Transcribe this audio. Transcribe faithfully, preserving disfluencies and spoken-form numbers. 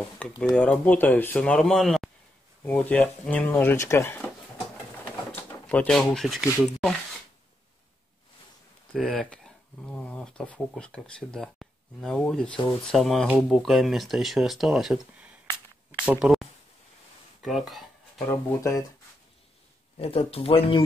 Как бы я работаю, все нормально. Вот я немножечко потягушечки тут дал. Так, ну автофокус, как всегда, не наводится. Вот самое глубокое место еще осталось. Вот попробуем, как работает этот вонючий.